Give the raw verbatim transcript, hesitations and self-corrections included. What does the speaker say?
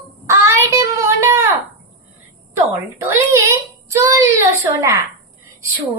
আয় রে মনা। টলটলিয়ে চলল সোনা।